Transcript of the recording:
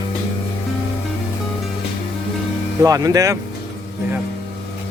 หลอดเหมือนเดิม นะครับ